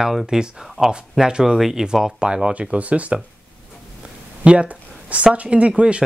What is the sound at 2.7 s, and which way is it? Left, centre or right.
Speech, right.